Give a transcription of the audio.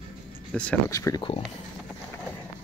This hat looks pretty cool.